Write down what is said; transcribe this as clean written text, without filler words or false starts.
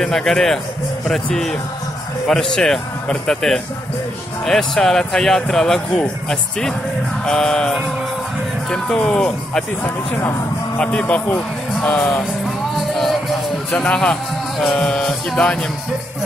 नगरे प्रतिवर्षे वर्तते। एषा रथयात्रा लघु अस्ति, किन्तु अपि समीचीनम्, अपि बहु जनाः इदानीं।